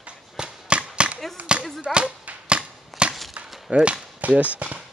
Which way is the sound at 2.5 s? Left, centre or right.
Right.